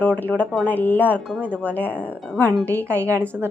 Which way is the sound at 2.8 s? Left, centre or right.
Right.